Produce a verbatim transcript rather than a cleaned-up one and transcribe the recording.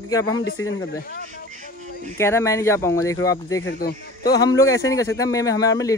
अब हम डिसीजन करते हैं, कह रहा है मैं नहीं जा पाऊंगा, देख लो आप देख सकते हो। तो हम लोग ऐसे नहीं कर सकते, मैं हमारे में।